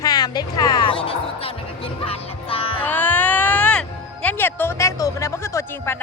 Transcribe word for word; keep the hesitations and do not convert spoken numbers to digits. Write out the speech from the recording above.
ห้ามเด็ดขาด โอ้ยในสุดเจ้าน่ะก็กินผันละจ้า เออย้ำเหยียดตัวแต่งตัวกันนะมันคือตัวจริงปาน